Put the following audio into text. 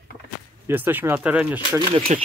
Jesteśmy na terenie szczeliny.